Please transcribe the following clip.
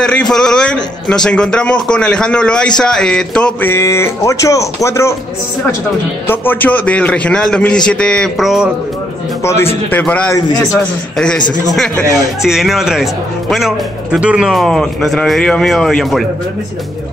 De Ring for Order, nos encontramos con Alejandro Loayza, top 8, 4, 8, top 8 del Regional 2017 Pro temporada 18. Eso. Eso. Sí, de nuevo otra vez. Bueno, tu turno, nuestro querido amigo Jean Paul.